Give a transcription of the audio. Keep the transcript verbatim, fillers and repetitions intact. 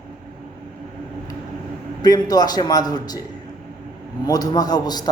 প্রেম তো আসে মাধুর্যে, মধুমাখা।